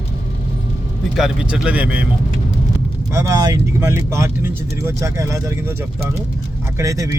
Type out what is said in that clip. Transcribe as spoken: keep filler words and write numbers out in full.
మీకు కనిపించట్లేదు ఏమేమో. బాబా ఇంటికి మళ్ళీ పార్టీ నుంచి తిరిగి వచ్చాక ఎలా జరిగిందో చెప్తాను. అక్కడైతే.